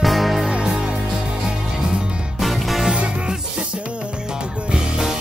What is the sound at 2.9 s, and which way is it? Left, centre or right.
Music, right.